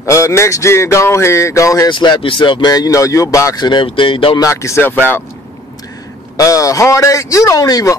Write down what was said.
Next gen, go ahead and slap yourself, man. You know, you're a boxer and everything. Don't knock yourself out. Heartache, you don't even